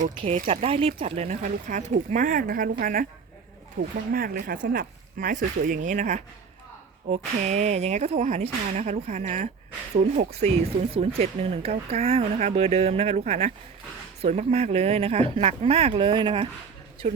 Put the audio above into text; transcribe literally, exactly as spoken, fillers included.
โอเค จัดได้รีบจัดเลยนะคะ ลูกค้าถูกมากนะคะ ลูกค้านะ ถูกมากๆเลยค่ะสำหรับไม้สวยๆอย่างนี้นะคะ โอเค ยังไงก็โทรหานิชานะคะ ลูกค้านะ ศูนย์ หก สี่ ศูนย์ ศูนย์ เจ็ด หนึ่ง หนึ่ง เก้า เก้า นะคะ เบอร์เดิมนะคะ ลูกค้านะ สวยมากๆเลยนะคะ หนักมากเลยนะคะ